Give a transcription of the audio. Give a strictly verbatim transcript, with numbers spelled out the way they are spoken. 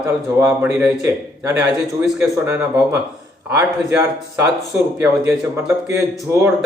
જોવા મળી રહી છે અને આજે ચોવીસ કે સોનાના ભાવમાં આઠ હજાર સાતસો રૂપિયા વધ્યા છે, મતલબ કે જોરદાર.